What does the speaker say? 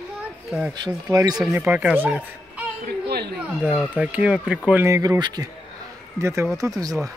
Так, что тут Лариса мне показывает? Прикольные. Да, вот такие вот прикольные игрушки. Где ты вот тут взяла?